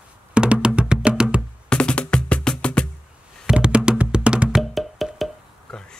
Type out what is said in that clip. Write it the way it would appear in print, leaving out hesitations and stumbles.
Gosh.